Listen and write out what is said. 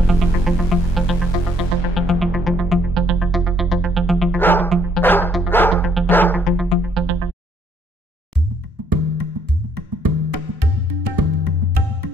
(no speech)